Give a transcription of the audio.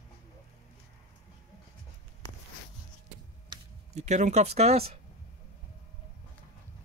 I kierunkowskaz?